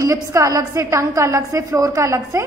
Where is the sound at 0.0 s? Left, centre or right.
Right.